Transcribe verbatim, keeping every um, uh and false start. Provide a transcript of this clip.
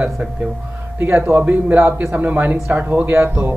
कर सकते हो, ठीक है। तो अभी मेरा आपके सामने माइनिंग स्टार्ट हो गया। तो।